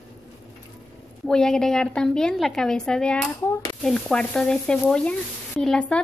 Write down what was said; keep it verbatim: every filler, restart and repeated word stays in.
Voy a agregar también la cabeza de ajo, el cuarto de cebolla y la